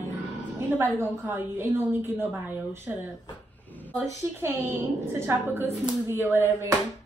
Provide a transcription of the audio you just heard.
Ain't nobody gonna call you. Ain't no link in no bio. Shut up. Well, she came to Tropical Smoothie or whatever.